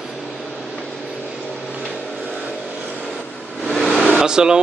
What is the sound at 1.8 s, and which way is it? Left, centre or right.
Vehicle, centre.